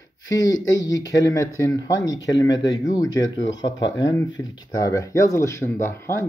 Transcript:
Fi eyyi kelimetin, hangi kelimede yucedu hataen fil kitabe, yazılışında hangi